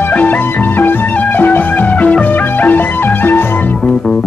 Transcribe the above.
(no speech)